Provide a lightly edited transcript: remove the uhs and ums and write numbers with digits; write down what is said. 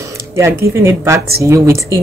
They are giving it back to you with